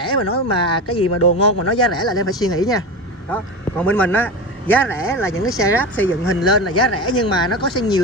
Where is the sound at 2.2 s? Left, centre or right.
Centre.